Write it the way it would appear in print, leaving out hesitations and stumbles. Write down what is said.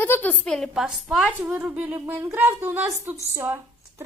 Мы тут успели поспать, вырубили Майнкрафт, и у нас тут все.